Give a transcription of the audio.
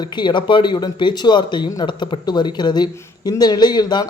எடப்பாடியுடன் பேச்சுவார்த்தையும் நடத்தப்பட்டு வருகிறது. இந்த நிலையில்தான்.